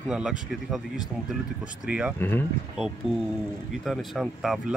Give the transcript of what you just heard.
Να αλλάξω γιατί είχα οδηγήσει το μοντέλο του 23, όπου ήταν σαν τάβλα.